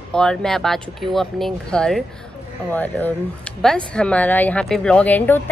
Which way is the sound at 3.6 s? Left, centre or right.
Centre.